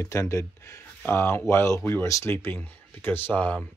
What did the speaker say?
Tended while we were sleeping because